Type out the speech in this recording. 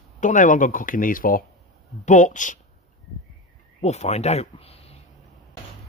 Don't know how long I'm cooking these for, but we'll find out.